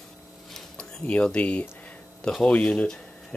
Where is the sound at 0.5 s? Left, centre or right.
Centre.